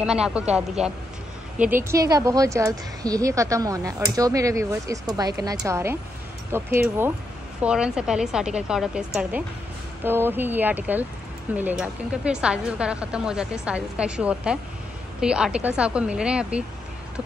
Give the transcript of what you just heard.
मैंने आपको कह दिया है। ये देखिएगा बहुत जल्द यही ख़त्म होना है। और जो मेरे व्यूवर्स इसको बाय करना चाह रहे हैं तो फिर वो फ़ौरन से पहले इस आर्टिकल का ऑर्डर प्लेस कर दें तो ही ये आर्टिकल मिलेगा, क्योंकि फिर साइज़ वगैरह ख़त्म हो जाते हैं, साइज़ का इशू होता है। तो ये आर्टिकल्स आपको मिल रहे हैं अभी। तो।